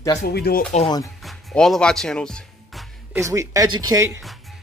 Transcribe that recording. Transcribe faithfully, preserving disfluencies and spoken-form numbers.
That's what we do on all of our channels, is we educate.